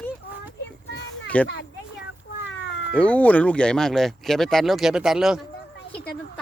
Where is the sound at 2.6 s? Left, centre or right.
Left.